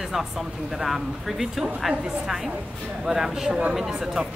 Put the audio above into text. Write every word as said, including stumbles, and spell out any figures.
It's not something that I'm privy to at this time, but I'm sure Minister Tuff.